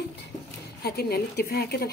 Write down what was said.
هاتلنا لت فيها كده.